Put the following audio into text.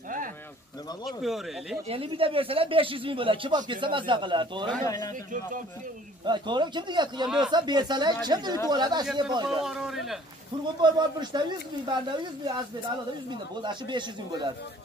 Nima bor? Ko'raylik. 50 mingdan bersalar 500 ming bo'ladi. Kim olib ketsa mazza qiladi, to'g'rimi? Ha, to'g'rimi? Kim niyat qilgan bo'lsa, bersalar kim yutib oladi, shunga foyda. Turg'unboy bor burchda 100 ming, banda 100 ming, Azbek alohida 100 mingda bo'ldi, shu 500 ming bo'ladi.